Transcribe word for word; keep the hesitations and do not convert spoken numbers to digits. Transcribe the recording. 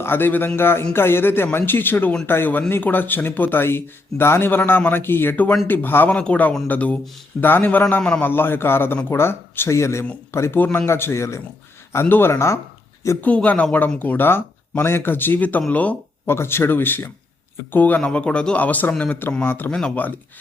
అదేవిధంగా ఇంకా ఏదైతే మంచి చెడు ఉంటాయో అవన్నీ కూడా చనిపోతాయి. దాని వలన మనకి ఎటువంటి భావన కూడా ఉండదు. దాని వలన మనం అల్లాహ్ యొక్క ఆరాధన కూడా చెయ్యలేము, పరిపూర్ణంగా చేయలేము. అందువలన ఎక్కువగా నవ్వడం కూడా మన యొక్క జీవితంలో ఒక చెడు విషయం. ఎక్కువగా నవ్వకూడదు, అవసరం నిమిత్తం మాత్రమే నవ్వాలి.